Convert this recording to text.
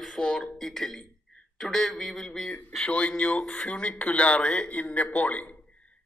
For Italy. Today we will be showing you Funiculare in Napoli.